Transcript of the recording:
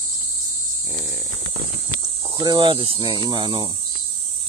これはですね、今。